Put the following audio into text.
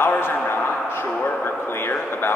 Scholars are not sure or clear about